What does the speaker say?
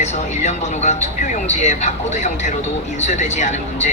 일련번호가 투표용지의 바코드 형태로도 인쇄되지 않은 문제.